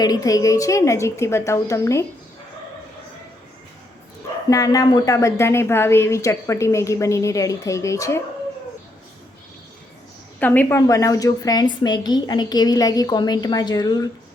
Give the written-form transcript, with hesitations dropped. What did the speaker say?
Ready થઈ ગઈ છે. નજીકથી બતાવું તમને. નાના મોટા બધાને ભાવે એવી ચટપટી મેગી બનીને રેડી થઈ ગઈ છે. તમે પણ બનાવજો ફ્રેન્ડ્સ મેગી, અને કેવી લાગી કોમેન્ટમાં જરૂર.